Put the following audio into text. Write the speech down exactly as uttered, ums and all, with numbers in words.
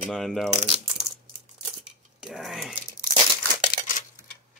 Nine dollar guy.